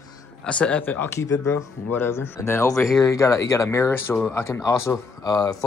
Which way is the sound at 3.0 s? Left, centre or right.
Left.